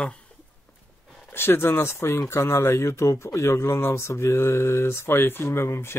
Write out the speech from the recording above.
Siedzę na swoim kanale YouTube i oglądam sobie swoje filmy, bo mi się